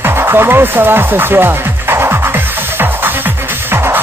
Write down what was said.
Comment ça va ce soir?